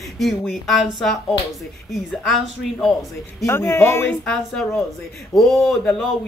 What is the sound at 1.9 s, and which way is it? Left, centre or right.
Speech, centre.